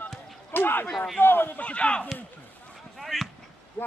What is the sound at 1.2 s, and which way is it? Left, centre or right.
Speech, left.